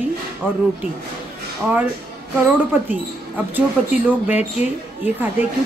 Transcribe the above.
और रोटी, और करोड़पति अब्जोपति लोग बैठ के ये खाते हैं। क्यों?